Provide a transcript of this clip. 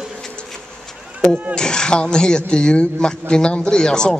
Och han heter ju Martin Andreasson.